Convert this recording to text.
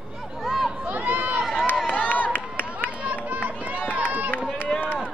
Go, Lydia!